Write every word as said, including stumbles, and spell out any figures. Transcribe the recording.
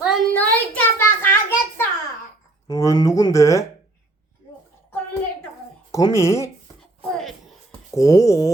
널 잡아가겠다. 왜 누군데? 거미도. 거미? 고.